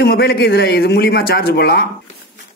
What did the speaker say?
மொபைலுக்கு இதில் இது மூலியமா சார்ஜ் போடலாம்.